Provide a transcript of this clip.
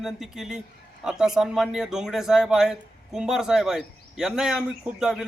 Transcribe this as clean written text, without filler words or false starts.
विनंती केली. आता सन्माननीय धोंगडे साहेब आहेत, कुंभार साहेब आहेत, यांनाही आम्ही खूपदा.